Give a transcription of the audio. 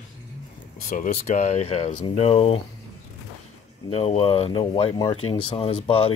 So this guy has no white markings on his body.